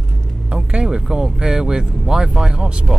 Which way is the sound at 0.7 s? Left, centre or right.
Centre.